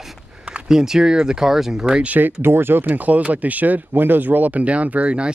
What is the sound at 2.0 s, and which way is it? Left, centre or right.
Speech, right.